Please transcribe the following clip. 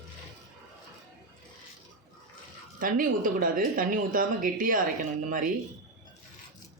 தண்ணி ஊற்றக்கூடாது, தண்ணி ஊற்றாமல் கெட்டியாக அரைக்கணும் இந்த மாதிரி.